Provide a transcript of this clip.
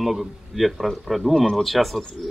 Много лет продуман. Вот сейчас вот.